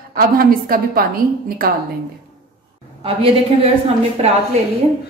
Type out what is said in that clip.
अब हम इसका भी पानी निकाल लेंगे। अब ये देखें व्यूअर्स, हमने परात ले ली है।